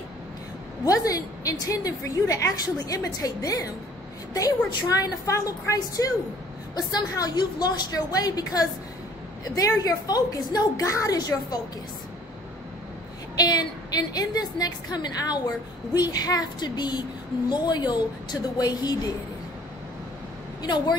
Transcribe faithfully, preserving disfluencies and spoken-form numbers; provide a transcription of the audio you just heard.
Wasn't intending for you to actually imitate them. They were trying to follow Christ too. But somehow you've lost your way because they're your focus. No, God is your focus. And, and in this next coming hour, we have to be loyal to the way he did it. You know, were